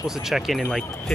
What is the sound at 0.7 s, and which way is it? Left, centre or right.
Speech, centre.